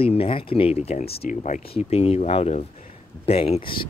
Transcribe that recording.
Machinate against you by keeping you out of banks,